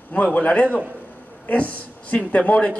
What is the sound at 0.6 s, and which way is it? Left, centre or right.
Speech, right.